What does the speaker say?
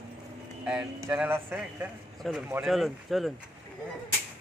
And channel আছে একটা। চলুন চলুন চলুন।